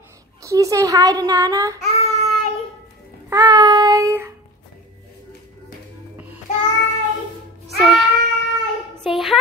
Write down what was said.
Can you say hi to Nana? Hi. Hi. Hi. Say hi.